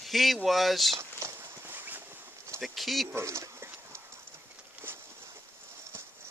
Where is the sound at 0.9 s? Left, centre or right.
Right.